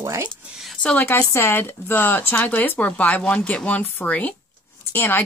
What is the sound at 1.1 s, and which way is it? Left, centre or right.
Speech, left.